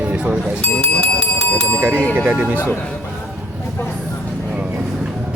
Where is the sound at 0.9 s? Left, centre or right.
Centre.